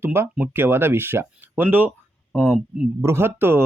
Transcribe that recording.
ತುಂಬ ಮುಖ್ಯವಾದ ವಿಷಯ. ಒಂದು ಬೃಹತ್.